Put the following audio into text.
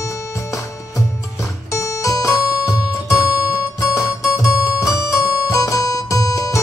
(no speech)